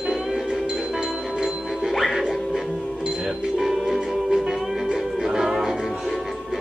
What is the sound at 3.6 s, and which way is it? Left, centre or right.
Music, centre.